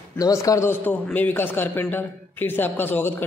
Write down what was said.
नमस्कार दोस्तों, मैं विकास कारपेंटर फिर से आपका स्वागत करता।